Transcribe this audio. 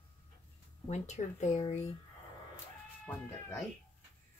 Winterberry Wonder, right?